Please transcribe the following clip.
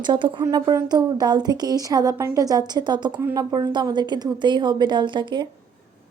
যতক্ষণ না পর্যন্ত ডাল থেকে এই সাদা পানিটা যাচ্ছে ততক্ষণ না পর্যন্ত আমাদেরকে ধুতেই হবে ডালটাকে।